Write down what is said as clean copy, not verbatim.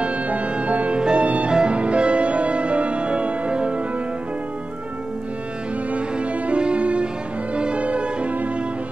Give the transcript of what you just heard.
(no speech)